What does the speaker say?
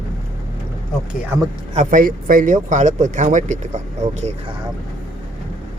โอเคเอามาเอาไฟเลี้ยวขวาแล้วเปิดค้างไว้ปิดไปก่อน โอเคครับ